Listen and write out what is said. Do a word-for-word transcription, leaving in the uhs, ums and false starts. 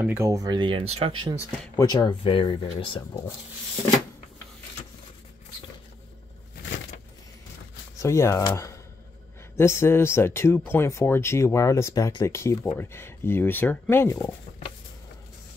To go over the instructions, which are very, very simple. So yeah, this is a two point four G wireless backlit keyboard user manual.